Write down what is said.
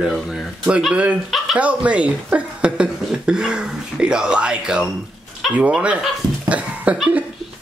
Down there. Look, Boo, help me. He don't like them. You want it?